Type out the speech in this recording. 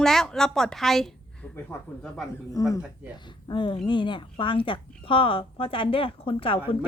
แล้วเราปลอดภัย ไปฮอดพุ่นซะบ้านบึงบ้านทักแก่ เออ นี่เนี่ย ฟังจากพ่อจันเด้อคนเก่าคนแ